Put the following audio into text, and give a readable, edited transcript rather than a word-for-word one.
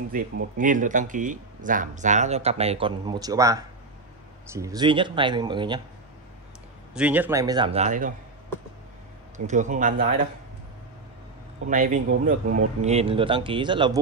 Dịp 1.000 lượt đăng ký giảm giá cho cặp này còn 1,3 triệu. Chỉ duy nhất hôm nay thôi mọi người nhé. Duy nhất hôm nay mới giảm giá thế thôi. Thường thường không bán giá đâu. Hôm nay Vinh gốm được 1.000 lượt đăng ký rất là vui.